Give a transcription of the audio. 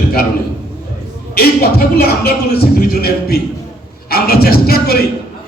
কারণে। এই কথাগুলো আমরা বলেছি দুইজন এমপি, আমরা চেষ্টা করি।